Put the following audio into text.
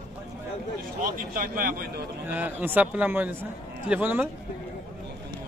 6 aytmay qo'ying dedim. Ha, insof bilan bo'ynasan. Telefon nomer?